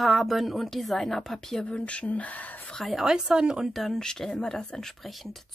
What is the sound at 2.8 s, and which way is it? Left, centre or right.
Speech, centre.